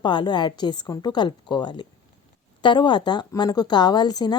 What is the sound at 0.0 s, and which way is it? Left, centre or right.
A woman's voice, centre.